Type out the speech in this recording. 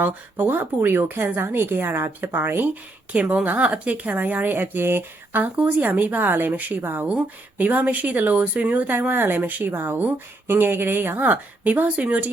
ဘဝအပူတွေကိုခံစားနေခဲ့ရတာဖြစ်ပါတယ်။ခင်ပွန်းကအပြစ်ခံလိုက်ရတဲ့အပြင်အားကိုးစရာမိဘကလည်းမရှိပါဘူး။မိဘမရှိသလိုဆွေမျိုးအသိုင်းအဝိုင်းကလည်းမရှိပါဘူး။ငငယ်ကလေးကမိဘဆွေမျိုးတ